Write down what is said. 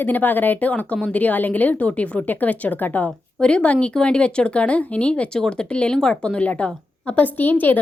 ഇതിന് പകരമായിട്ട് ഉണക്കമുന്തിരിയോ അല്ലെങ്കിൽ ടൂട്ടി ഫ്രൂട്ടിയൊക്കെ വെച്ച് കൊടുക്കാം കേട്ടോ. ഒരു ഭംഗിക്ക് വേണ്ടി വെച്ച് കൊടുക്കുകയാണ്. ഇനി വെച്ച് കൊടുത്തിട്ടില്ലെങ്കിലും കുഴപ്പമൊന്നുമില്ല കേട്ടോ. അപ്പോൾ സ്റ്റീം ചെയ്ത്.